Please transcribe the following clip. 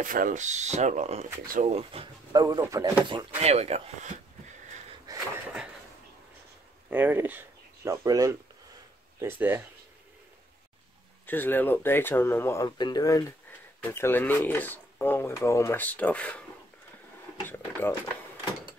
For so long, it's all bowed up and everything. There we go. There it is. Not brilliant, but it's there. Just a little update on what I've been doing. Been filling these all with all my stuff. So we've got